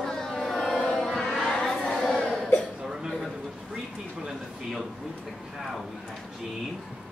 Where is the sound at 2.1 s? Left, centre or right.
Centre.